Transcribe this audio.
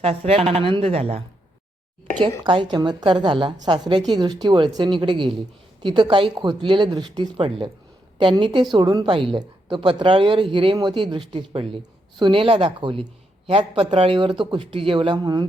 सासऱ्याला आनंद झाला. इतक्यात काय चमत्कार झाला. सासऱ्याची दृष्टी वळचणीकडे गेली. तिथं काही खोचलेलं दृष्टीस पडलं. त्यांनी ते सोडून पाहिलं तर पत्रावळीवर हिरे मोती दृष्टीस पडले. सुनेला दाखवली. ह्याच पत्रावळीवर तो कुष्टी जेवला म्हणून.